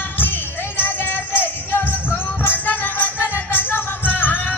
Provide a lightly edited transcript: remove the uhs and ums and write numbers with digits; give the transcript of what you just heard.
நகர் பெரியோருக்கும் வந்தன வந்தன தந்தோமம்மா.